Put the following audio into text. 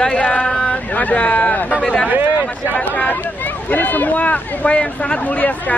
Ada perbedaan di tengah masyarakat. Ini semua upaya yang sangat mulia sekali.